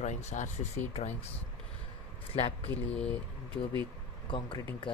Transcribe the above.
Drawings, RCC drawings, slab के लिए जो भी कंक्रीटिंग कर।